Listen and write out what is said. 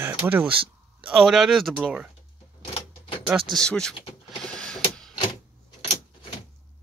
What it was? Oh, that is the blower. That's the switch.